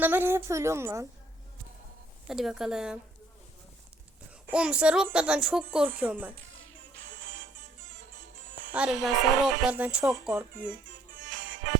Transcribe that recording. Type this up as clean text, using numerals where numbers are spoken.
Ben hep ölüyorum lan. Hadi bakalım. Oğlum sarı oklardan çok korkuyorum ben. Harbi ben sarı oklardan çok korkuyorum.